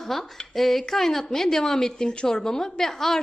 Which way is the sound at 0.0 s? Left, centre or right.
Centre.